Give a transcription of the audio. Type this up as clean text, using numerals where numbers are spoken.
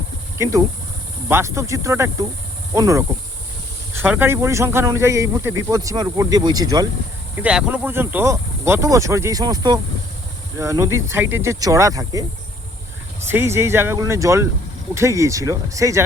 কিন্তু বাস্তব চিত্রটা একটু অন্যরকম। সরকারি পরিসংখ্যান অনুযায়ী এই মুহূর্তে বিপদসীমার উপর দিয়ে বইছে জল, কিন্তু এখনও পর্যন্ত গত বছর যেই সমস্ত নদীর সাইডের যে চড়া থাকে, সেই যেই জায়গাগুলো জল উঠে গিয়েছিল সেই জায়গা।